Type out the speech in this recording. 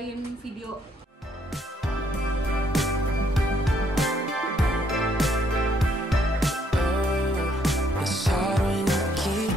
Video. It's hard when you keep.